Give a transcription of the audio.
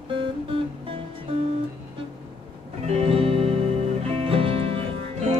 (no speech)